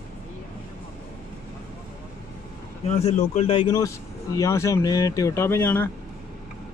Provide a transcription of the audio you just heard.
यहाँ से local diagnose, यहाँ से हमने टोयोटा पे जाना।